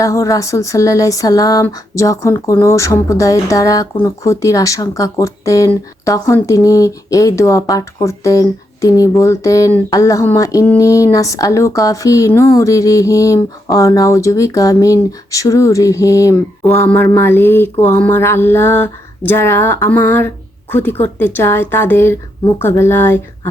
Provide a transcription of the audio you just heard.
আল্লাহর রাসূল সাল্লাল্লাহু সাল্লাম যখন কোনো সম্প্রদায়ের দ্বারা কোনো ক্ষতির আশঙ্কা করতেন, তখন তিনি এই দোয়া পাঠ করতেন। তিনি বলতেন, আল্লাহুম্মা ইন্নী নাসআলুকা ফি নুরিহিম ওয়া নাউযুবিকা মিন শুরুরিহিম। ও আমার মালিক, ও আমার আল্লাহ, যারা আমার ক্ষতি করতে চায় তাদের মোকাবেলায়।